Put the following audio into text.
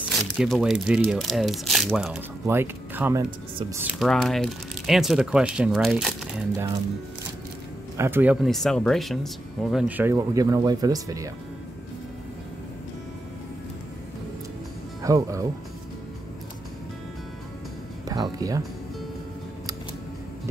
A giveaway video as well. Like, comment, subscribe, answer the question right, and after we open these celebrations, we'll go ahead and show you what we're giving away for this video. Ho-Oh, Palkia,